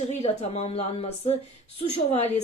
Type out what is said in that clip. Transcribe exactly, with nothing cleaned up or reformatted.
Başarıyla tamamlanması, Su Şövalyesi.